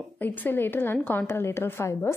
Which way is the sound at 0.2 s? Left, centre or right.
Left.